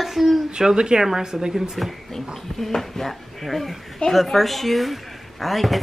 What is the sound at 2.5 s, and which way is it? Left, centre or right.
A child's voice, centre.